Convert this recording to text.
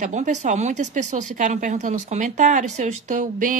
Tá bom, pessoal? Muitas pessoas ficaram perguntando nos comentários se eu estou bem.